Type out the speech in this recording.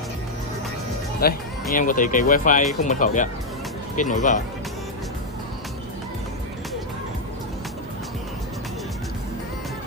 Đây, anh em có thấy cái wifi không mật khẩu đấy ạ. Kết nối vào.